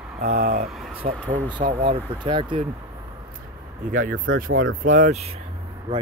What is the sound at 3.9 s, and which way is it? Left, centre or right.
Speech, right.